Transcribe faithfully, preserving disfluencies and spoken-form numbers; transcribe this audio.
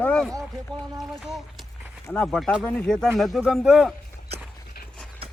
તમારો ઠેકાણો ના હોય તો. અને આ ભટ્ટાભાઈનું શેતર નતું ગમતું.